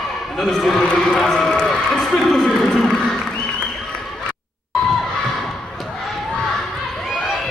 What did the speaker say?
Another steal by the basket. And Smith goes in for two.